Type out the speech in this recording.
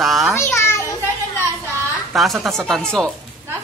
Tasa, tasa, tanso.